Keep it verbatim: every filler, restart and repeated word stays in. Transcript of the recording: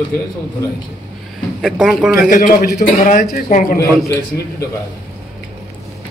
ଥିଲେ ସବୁ ଧରା ହେଇଛି। ଏ କ'ଣ କ'ଣ? କେତେ ଜଣ ଅଭିଯୁକ୍ତଙ୍କୁ ଧରା ହେଇଛି, କ'ଣ କ'ଣ? ପ୍ରେସ୍ ମିଟ୍ ଡକା ହେଲା।